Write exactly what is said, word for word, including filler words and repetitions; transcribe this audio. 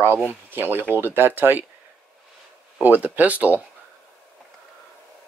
Problem, you can't really hold it that tight. But with the pistol,